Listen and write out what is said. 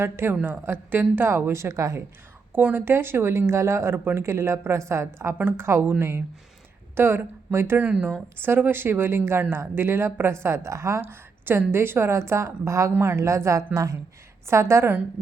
ठेवणं अत्यंत आवश्यक आहे. कोणत्या शिवलिंगाला अर्पण केलेला प्रसाद आपण खाऊ नये? तर मैत्रिणींनो, सर्व शिवलिंगांना दिलेला प्रसाद हा चंदेश्वराचा भाग मानला जात नाही. साधारण.